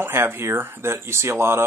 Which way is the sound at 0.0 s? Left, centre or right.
Right.